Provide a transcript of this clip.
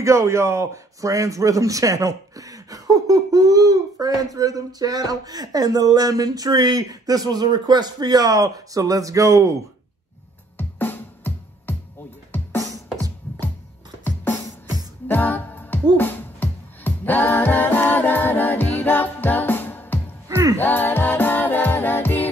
Go, y'all. Fran's Rhythm Channel. Fran's Rhythm Channel and the Lemon Tree. This was a request for y'all, so let's go. Oh, yeah. Da. Woo. Da da da da da dee da da. Da da da da da dee.